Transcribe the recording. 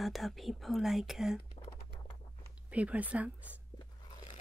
A lot of people like paper sounds.